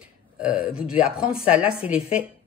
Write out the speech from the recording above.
Vous devez apprendre ça. Là, c'est l'effet.